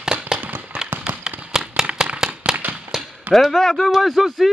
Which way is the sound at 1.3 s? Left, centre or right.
Centre.